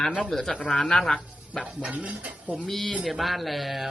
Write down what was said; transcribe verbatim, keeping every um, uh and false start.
นอกเหนือจากร้านน่ารักแบบเหมือน homey ในบ้านแล้ว